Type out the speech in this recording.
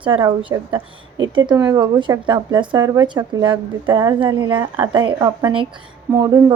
राहू शकता. इथे तुम्ही बघू शकता, आपल्या सर्व चकल्या अगदी तयार झालेल्या आहे. आता हे आपण एक मोडून.